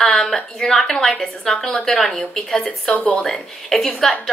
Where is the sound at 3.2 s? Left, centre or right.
Centre.